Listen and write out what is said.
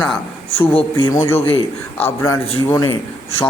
শুভ প্রেমযোগে আপনার জীবনে।